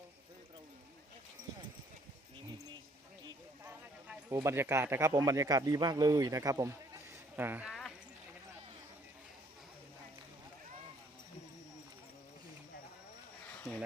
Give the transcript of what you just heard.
โอ้ บรรยากาศนะครับผม บรรยากาศดีมากเลยนะครับผม นี่นะ